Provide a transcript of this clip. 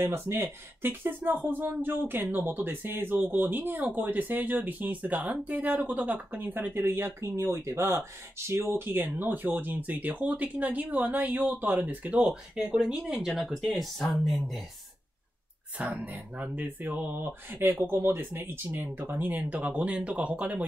いますね。適切な保存条件の下で製造後2年を超えて性状及び品質が安定であることが確認されている医薬品においては、使用期限の表示について法的な義務はないよとあるんですけど、これ2年じゃなくて3年です。3年なんですよ。ここもですね、1年とか2年とか5年とか他でも